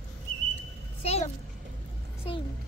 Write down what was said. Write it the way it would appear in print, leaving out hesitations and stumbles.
Same. Same.